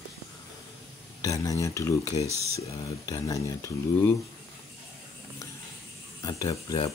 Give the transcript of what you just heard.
Dananya dulu guys, dananya dulu ada berapa.